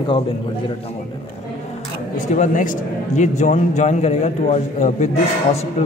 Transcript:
Curved inward, ये रट्टा मार लेना। उसके बाद नेक्स्ट ये जॉइन करेगा to with this occipital.